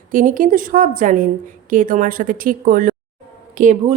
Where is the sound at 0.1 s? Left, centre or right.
Right.